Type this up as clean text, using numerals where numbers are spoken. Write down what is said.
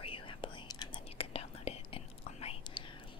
You happily, and then you can download it on my.